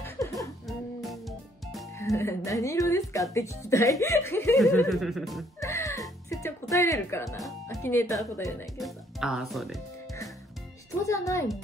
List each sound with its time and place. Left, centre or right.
0.0 s music: centre
2.0 s speech: centre
4.8 s music: centre
5.6 s music: centre
7.2 s music: centre
7.6 s speech: centre
8.7 s speech: centre
11.0 s speech: centre